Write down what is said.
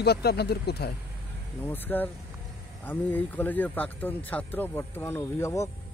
বার্তা আপনাদের কোথায়? নমস্কার, আমি এই কলেজের প্রাক্তন ছাত্র, বর্তমান অভিভাবক।